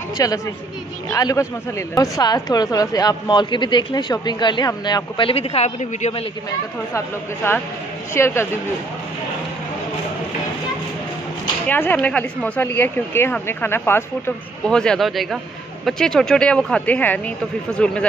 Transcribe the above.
चलो सी आलू का समोसा ले लें और साथ थोड़ा थोड़ा से आप मॉल के भी देख लें, शॉपिंग कर लें। हमने आपको पहले भी दिखाया अपनी वीडियो में, लेकिन मैंने कहा थोड़ा सा आप लोग के साथ शेयर कर दी व्यू। यहाँ से हमने खाली समोसा लिया क्योंकि हमने खाना फास्ट फूड तो बहुत ज़्यादा हो जाएगा, बच्चे छोटे छोटे हैं वो खाते हैं नहीं, तो फिर फजूल में।